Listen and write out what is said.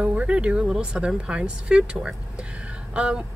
We're gonna do a little Southern Pines food tour.